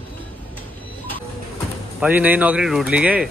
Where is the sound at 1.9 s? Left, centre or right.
Centre.